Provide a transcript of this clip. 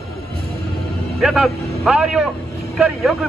皆さん、周りをしっかりよく。